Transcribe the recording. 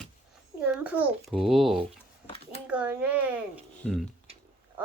이건 북. 북. 이거는.